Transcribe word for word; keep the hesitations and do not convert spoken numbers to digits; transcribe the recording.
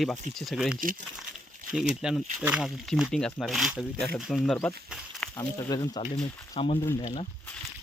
बाकीचे सगळ्यांची. हे घेतल्यानंतर आजची मिटिंग असणार आहे ती सगळी. त्या संदर्भात आम्ही सगळेजण चाललो आहे आमंत्रण द्यायला.